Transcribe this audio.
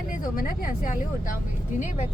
နေ့ဆိုမနေ့ပြန်ဆရာလေးကိုတောင်းပြီးဒီနေ့ပဲ။